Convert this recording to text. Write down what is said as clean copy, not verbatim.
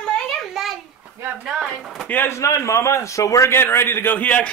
I have none. You have none? He has none, Mama. So we're getting ready to go. He actually.